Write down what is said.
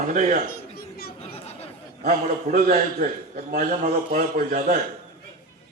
मागणं या. हा, मला पुढे जायचंय, कारण माझ्या मागं पळापळ जादा आहे.